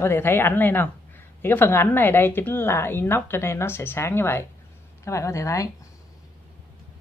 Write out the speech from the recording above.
Có thể thấy ánh lên không? Thì cái phần ánh này đây chính là inox cho nên nó sẽ sáng như vậy. Các bạn có thể thấy.